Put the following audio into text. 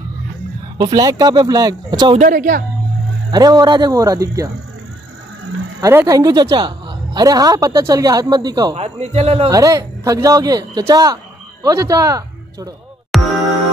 वो फ्लैग कहाँ पे? फ्लैग अच्छा उधर है क्या? अरे वो रहा, देख वो रहा, दिख गया। अरे thank you चाचा। अरे हाँ पता चल गया, हाथ मत दिखाओ, हाथ नीचे ले लो। अरे थक जाओगे चाचा। ओ चाचा छोड़ो।